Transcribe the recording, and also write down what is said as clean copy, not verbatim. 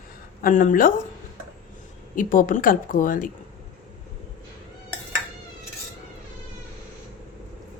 అన్నంలో ఈ పోపును కలుపుకోవాలి.